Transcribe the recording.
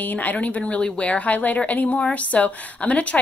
I don't even really wear highlighter anymore, so I'm going to try